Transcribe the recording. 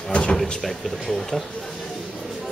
As you would expect with a porter.